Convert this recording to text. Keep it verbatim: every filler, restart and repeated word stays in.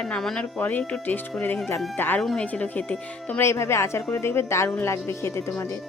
নামানোর পরে একটু টেস্ট করে দেখেছিলাম, দারুণ হয়েছিল খেতে। তোমরা এভাবে আচার করে দেখবে, দারুণ লাগবে খেতে তোমাদের।